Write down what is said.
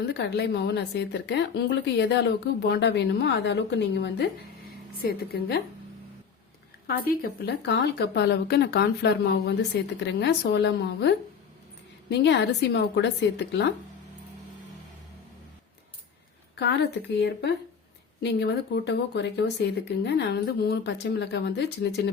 வந்து கடலை மாவு நான் சேர்த்துருக்கேன். உங்களுக்கு எது அளவுக்கு போண்டா வேணுமோ அது அளவுக்கு நீங்கள் வந்து சேர்த்துக்குங்க. அதே கப்பில் 1/4 கப் அளவுக்கு நான் கார்ன்ஃப்ளவர் மாவு வந்து சேர்த்துக்கிறேங்க. சோள மாவு, நீங்கள் அரிசி மாவு கூட சேர்த்துக்கலாம். காரத்துக்கு ஏற்ப நீங்கள் வந்து கூட்டவோ குறைக்கவோ சேர்த்துக்குங்க. நான் வந்து 3 பச்சை மிளகாய் வந்து சின்ன சின்ன